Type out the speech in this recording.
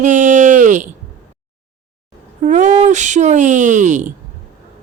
রে, রস্যই।